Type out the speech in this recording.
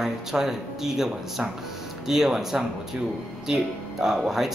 出来的第一个晚上，我还。